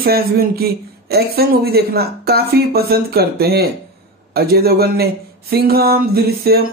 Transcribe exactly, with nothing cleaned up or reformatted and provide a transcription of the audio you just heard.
Fans भी उनकी action movie देखना काफी पसंद करते हैं। अजय देवगन ने सिंघम, दृश्यम।